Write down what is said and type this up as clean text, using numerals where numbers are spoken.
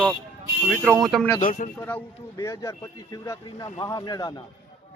મિત્રો, હું તમને દર્શન કરાવું છું 2025 શિવરાત્રીના મહામેળાના.